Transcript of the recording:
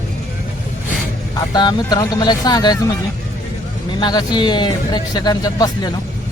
आता मित्रांनो, तुम्हाला एक सांगायचं म्हणजे मी मागाशी प्रेक्षकांच्यात बसलेलो.